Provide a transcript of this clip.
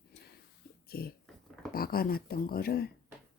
이렇게 막아놨던 거를.